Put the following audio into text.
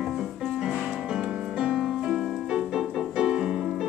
(no speech)